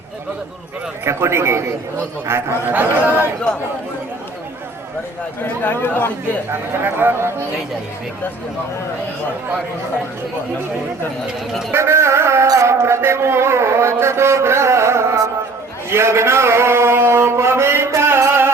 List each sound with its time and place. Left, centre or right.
1.0 s speech: right
5.4 s speech: left
6.5 s speech: right
11.7 s music: right
12.5 s a man's voice: right
15.9 s a sound: right